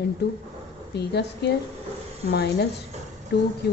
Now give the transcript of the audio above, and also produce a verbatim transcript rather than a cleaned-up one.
Into P का square minus two Q.